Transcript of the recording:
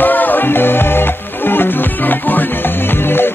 Ukuthi usukhulile.